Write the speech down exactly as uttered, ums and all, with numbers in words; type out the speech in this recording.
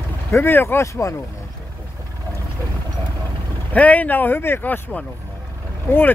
Hyvin on kasvanut. Heinä on hyvin kasvanut. Kuulit?